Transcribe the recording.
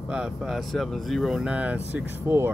557-0964.